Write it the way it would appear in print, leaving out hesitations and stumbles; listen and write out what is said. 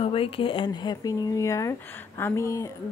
সবাইকে and happy new year. আমি।